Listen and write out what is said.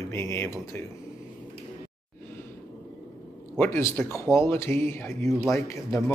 Being able to. What is the quality you like the